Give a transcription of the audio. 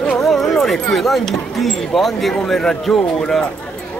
No, non è quello, anche il tipo, anche come ragiona.